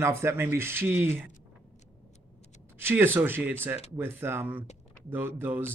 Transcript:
Enough that maybe she associates it with those